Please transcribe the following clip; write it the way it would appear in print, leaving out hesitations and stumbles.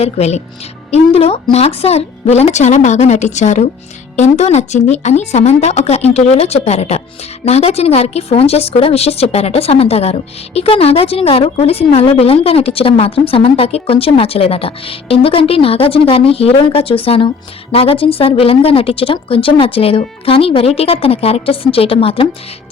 వెళ్ళి ఇందులో Nag sir villain చాలా బాగా నటించారు, ఎంతో నచ్చింది అని సమంత ఒక ఇంటర్వ్యూలో చెప్పారట. నాగార్జున గారికి ఫోన్ చేసి కూడా విషెస్ చెప్పారట సమంత గారు. ఇక నాగార్జున గారు కూలీ సినిమాలో విలన్ గా నటించడం మాత్రం సమంతకి కొంచెం నచ్చలేదట. ఎందుకంటే నాగార్జున గారిని హీరోగా చూశాను, నాగార్జున సార్ విలన్ గా నటించడం కొంచెం నచ్చలేదు, కానీ వెరైటీగా తన క్యారెక్టర్స్ చేయడం మాత్రం.